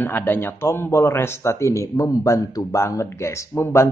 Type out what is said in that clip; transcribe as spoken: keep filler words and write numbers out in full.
Adanya tombol restart ini membantu banget guys, membantu.